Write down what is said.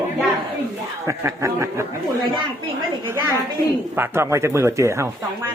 ย่างปิ้ง คุณก็ย่างปิ้งไม่นี่ก็ย่างปิ้ง ฝากท้องไว้จากมือกับเจเฮา 2 วัน